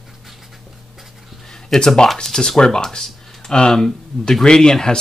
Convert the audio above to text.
It's a box. It's a square box. The gradient has